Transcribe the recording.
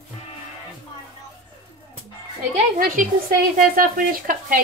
There you go, as you can see, there's our finished cupcake.